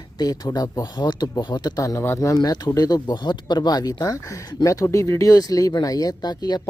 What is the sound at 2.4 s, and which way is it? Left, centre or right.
Speech, left.